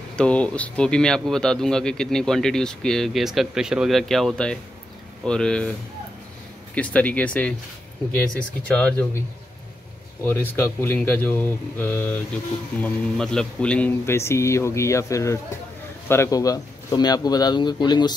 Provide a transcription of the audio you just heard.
तो वो भी मैं आपको बता दूंगा कि कितनी क्वांटिटी उस गैस का प्रेशर वगैरह क्या होता है और किस तरीके से गैस इसकी चार्ज होगी और इसका कूलिंग का जो मतलब कूलिंग वैसी ही होगी या फिर फ़र्क होगा। तो मैं आपको बता दूंगा कूलिंग उस।